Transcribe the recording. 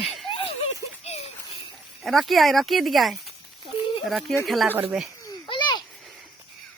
Rocky আয়, Rocky এদিকে আয়। রকিও খেলা করবে।